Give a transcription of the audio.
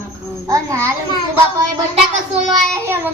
અને હાલ બાપાએ બટાકા સોલવા આયા છે.